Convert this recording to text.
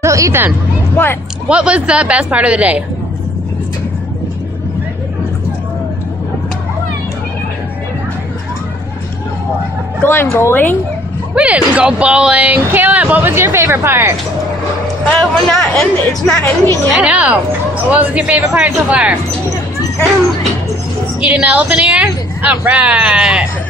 So Ethan, What? What was the best part of the day? Going bowling? We didn't go bowling. Caleb, what was your favorite part? We're not ending. It's not ending yet. I know. What was your favorite part so far? Eating the elephant ear? All right.